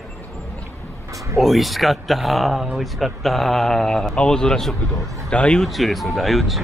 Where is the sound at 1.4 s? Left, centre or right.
Centre.